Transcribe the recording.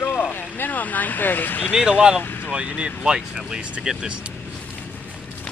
Yeah, minimum 9:30. You need a lot of, well, you need light at least to get this.